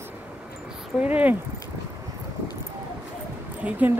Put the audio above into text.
Sweetie, he can.